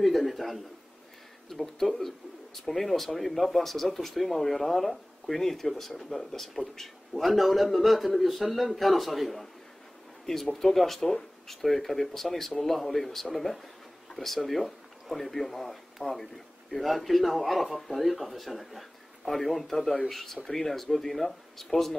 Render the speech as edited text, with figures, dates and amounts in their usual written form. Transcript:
يريد أن يتعلم. Zbog to, spomenuo sam Ibn Abbasa zato što je imao jarana koji nije htio da se poduči. وأنه لما مات النبي صلى الله عليه وسلم كان صغيرا. I zbog toga što je kada je poslanik sallallahu alejhi ve selleme preselio, on je bio mali bio. لكنه عرف الطريق فسلكه. Ali on tada još sa 13 godina spoznao.